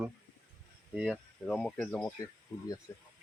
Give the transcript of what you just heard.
এয়া ৰমকে জমকে ফুলি আছে।